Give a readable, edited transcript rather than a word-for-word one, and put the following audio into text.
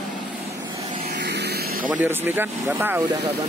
Kapan diresmikan? Nggak tahu udah kapan.